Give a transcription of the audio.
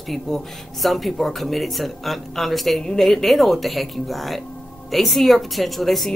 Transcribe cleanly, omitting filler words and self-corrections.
People, some people are committed to understanding you. They know what the heck you got. They see your potential. They see